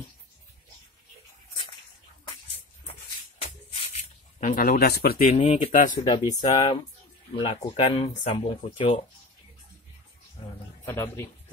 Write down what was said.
Dan kalau udah seperti ini, kita sudah bisa melakukan sambung pucuk. Pada.